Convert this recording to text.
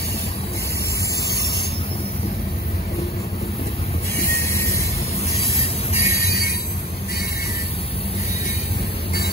(no speech)